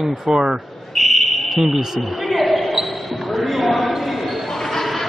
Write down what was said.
For Team BC.